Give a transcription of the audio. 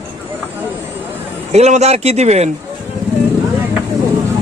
এগুলোর মধ্যে আর কি দিবেন?